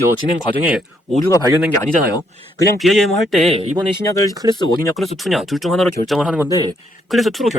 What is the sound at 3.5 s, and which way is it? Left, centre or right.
Speech, right.